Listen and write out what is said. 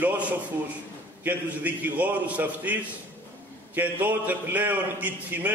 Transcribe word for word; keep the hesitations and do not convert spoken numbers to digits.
Φιλόσοφους και τους δικηγόρους αυτής, και τότε πλέον οι τιμές.